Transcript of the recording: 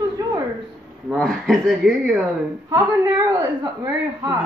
Was yours. No, I said you're going. Habanero is very hot.